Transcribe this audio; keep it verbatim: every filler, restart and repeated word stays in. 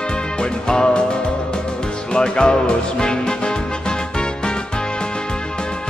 When hearts like ours meet.